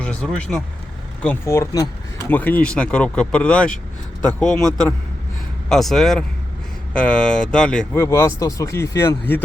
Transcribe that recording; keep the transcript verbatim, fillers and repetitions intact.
Дуже зручно, комфортно. Механічна коробка передач, тахометр, А С Р. Е, далі Webasto, сухий фен, гідро.